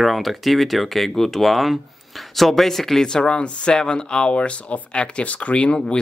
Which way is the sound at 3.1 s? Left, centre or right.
Left.